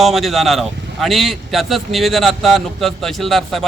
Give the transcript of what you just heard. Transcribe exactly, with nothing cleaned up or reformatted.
गावामध्ये जाणार आहोत आणि त्याचंच निवेदन आता नुकतंच तहसीलदार साहेब.